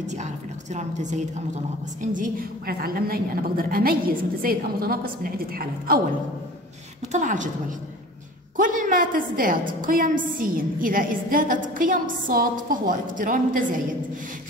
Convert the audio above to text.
بدي أعرف الاقتران متزايد أم متناقص عندي، وإحنا تعلمنا إني أنا بقدر أميز متزايد أم متناقص من عدة حالات. أولا نطلع على الجدول، كل ما تزداد قيم س إذا ازدادت قيم ص فهو اقتران متزايد.